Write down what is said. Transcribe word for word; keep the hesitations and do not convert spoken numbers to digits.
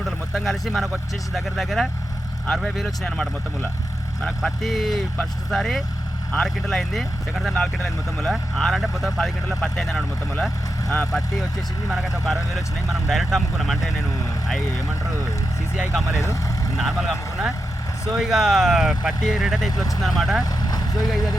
మొత్తం కలిసి మనకు వచ్చేసి దగ్గర దగ్గర అరవై వేలు వచ్చినాయి అనమాట మొత్తములో. మనకు పత్తి ఫస్ట్ సారి ఆరు క్వింటల్ అయింది, సెకండ్ సారి నాలుగు క్వింటల్ అయింది మొత్తములో. ఆరు అంటే మొత్తం పది క్వింటల పత్తి అయింది అన్నమాట మొత్తములో. ఆ, పత్తి వచ్చేసింది మనకైతే ఒక అరవై వేలు వచ్చినాయి. మనం డైరెక్ట్ అమ్ముకున్నాం, అంటే నేను అవి ఏమంటారు సీసీఐకి అమ్మలేదు, నార్మల్గా అమ్ముకున్నా. సో ఇక పత్తి రేట్ అయితే ఇట్లా వచ్చిందనమాట. సో ఇక ఇదైతే.